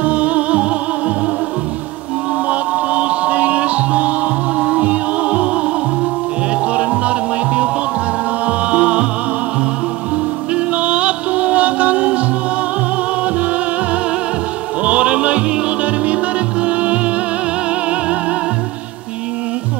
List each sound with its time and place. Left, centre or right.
0.0 s music: right
2.5 s music: right
6.7 s music: right
10.5 s music: right
14.8 s music: right